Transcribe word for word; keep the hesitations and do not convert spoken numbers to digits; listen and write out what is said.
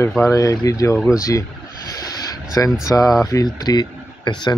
Fare video così, senza filtri e senza.